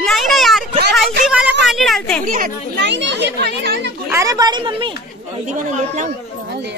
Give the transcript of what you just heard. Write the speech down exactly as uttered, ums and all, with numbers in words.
नहीं ना यार, हल्दी वाला पानी डालते हैं। नहीं नहीं, ये पानी डालना। अरे बड़ी मम्मी, हल्दी वाला लेप लाऊं?